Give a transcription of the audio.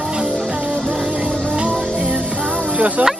찍었어?